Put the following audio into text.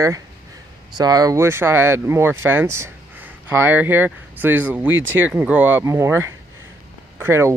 So I wish I had more fence higher here so these weeds here can grow up more, create a